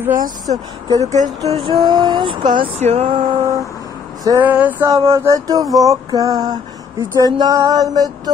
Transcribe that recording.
Brazos, quiero que es tuyo espacio, ser el sabor de tu boca y llenarme.